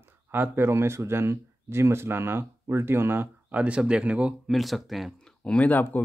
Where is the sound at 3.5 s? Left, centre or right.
Centre.